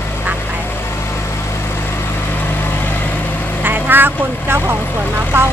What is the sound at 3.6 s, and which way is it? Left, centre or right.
Speech, right.